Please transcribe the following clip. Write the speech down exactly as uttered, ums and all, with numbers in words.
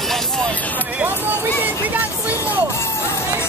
One more. We got, we got three more.